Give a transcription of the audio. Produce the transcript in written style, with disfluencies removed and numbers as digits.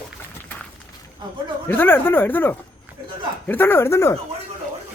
എടുത്തോണ്ടോ, എടുത്തോണ്ടോ, എടുത്തോണ്ടോ, എടുത്തോണ്ടോ, എടുത്തോണ്ടോ.